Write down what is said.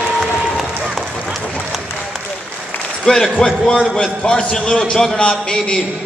Let's get a quick word with Carson Little Juggernaut Mabee.